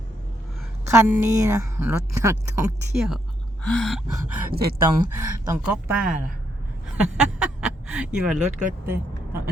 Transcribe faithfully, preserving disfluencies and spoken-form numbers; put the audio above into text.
คันนี้นะรถนักท่องเที่ยว แต่ต้องต้องก็ป้าล่ะ อยู่ว่ารถก็เต้。